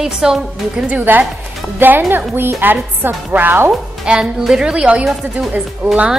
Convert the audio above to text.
Zone, you can do that. Then we added some brow, and literally all you have to do is line.